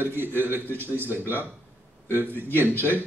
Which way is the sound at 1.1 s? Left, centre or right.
Left.